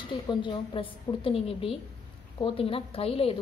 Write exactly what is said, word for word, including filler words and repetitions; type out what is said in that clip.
கொஞ்சம் ப்ரெஸ் கொடுத்து நீங்கள் இப்படி கோத்திங்கன்னா கையில் எதுவும்.